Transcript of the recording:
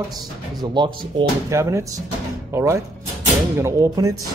This locks all the cabinets. All right, then we're gonna open it.